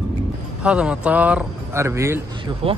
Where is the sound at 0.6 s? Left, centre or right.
Centre.